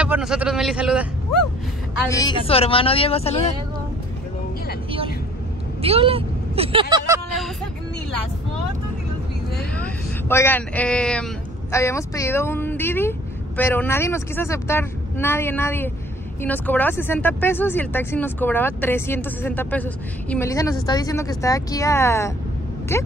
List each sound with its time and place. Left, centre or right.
0.0 s a man's voice: centre
2.0 s a woman's voice: centre
5.8 s speech: centre
9.8 s speech: centre